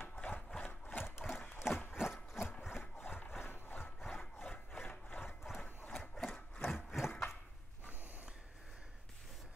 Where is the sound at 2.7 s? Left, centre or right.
Left.